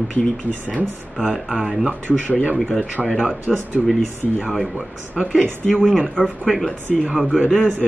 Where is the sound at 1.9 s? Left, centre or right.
Right.